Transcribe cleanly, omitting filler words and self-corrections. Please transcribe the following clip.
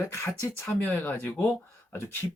같이 참여해가지고 아주.